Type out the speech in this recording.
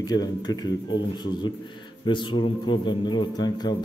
Gelen kötülük, olumsuzluk ve sorun problemleri ortadan kaldırır.